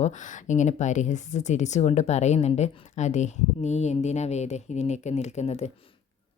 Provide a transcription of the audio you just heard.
ഇങ്ങനെ പരിഹസിച്ച് ചിരിച്ചുകൊണ്ട് പറയുന്നുണ്ട്, അതെ നീ എന്തിനാ വേദ ഇതിനൊക്കെ നിൽക്കുന്നത്?